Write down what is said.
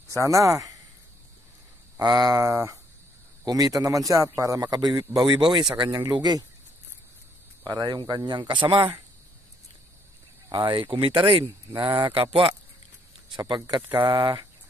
Sana kumita naman siya para makabawi-bawi sa kanyang lugi. Para yung kanyang kasama ay kumita rin na kapwa, sapagkat.